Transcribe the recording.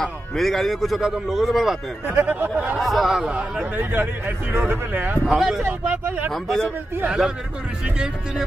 मेरी गाड़ी में कुछ होता है तो हम लोगों से भरवाते हैं। साला नई गाड़ी ऐसी रोड पे ले आया। हम तो जब मेरे को ऋषिकेश के लिए।